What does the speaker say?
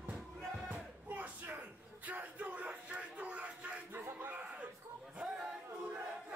Głośniej! Hej Turek, hej Turek, hej Turek! Hej Turek!